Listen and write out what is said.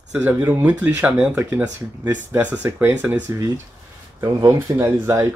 Vocês já viram muito lixamento aqui nessa sequência, nesse vídeo. Então vamos finalizar aí.